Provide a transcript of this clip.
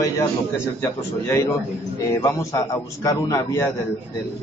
Huellas, lo que es el Teatro Solleiro. Vamos a buscar una vía del